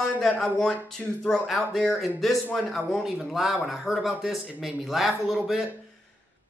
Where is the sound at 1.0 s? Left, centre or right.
Centre.